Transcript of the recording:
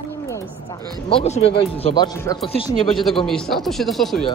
Miejsca. Mogę sobie wejść, zobaczyć, jak faktycznie nie będzie tego miejsca, to się dostosuję.